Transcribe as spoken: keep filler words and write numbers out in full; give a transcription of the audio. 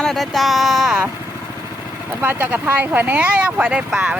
แล้วนะจ้า มันมาจากกระไทยข่อยแหน่ยังข่อยได้ป่า。